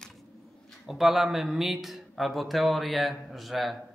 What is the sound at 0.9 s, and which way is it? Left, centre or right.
Speech, centre.